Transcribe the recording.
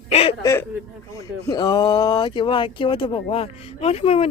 ระดับคืนให้เขาเหมือนเดิม อ๋อคิดว่าจะบอกว่าอ๋อทำไมวัน